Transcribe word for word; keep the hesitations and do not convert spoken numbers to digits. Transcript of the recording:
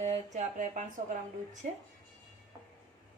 આપણે પાંચસો ગ્રામ દૂધ છે.